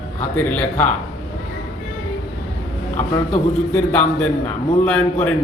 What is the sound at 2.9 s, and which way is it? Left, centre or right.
Speech, left.